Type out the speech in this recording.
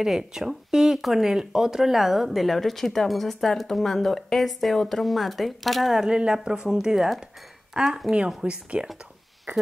Derecho y con el otro lado de la brochita vamos a estar tomando este otro mate para darle la profundidad a mi ojo izquierdo.